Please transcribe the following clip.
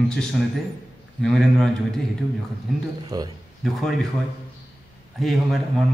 29 চনতে মেমৰেণ্ডামৰ জৰিয়তে সেইটো। কিন্তু দুখৰ বিষয়, সেই সময়ত আমাৰ।